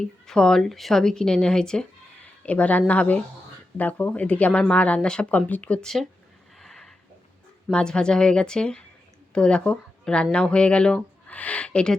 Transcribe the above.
ফল সবই কিনে নেওয়া হয়েছে। এবার রান্না হবে। দেখো এদিকে আমার মা রান্না সব কমপ্লিট করছে, মাছ ভাজা হয়ে গেছে। তো দেখো রান্নাও হয়ে গেল। এটা।